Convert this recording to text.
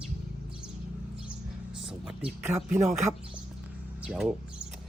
สวัสดีครับพี่น้องครับ เดี๋ยว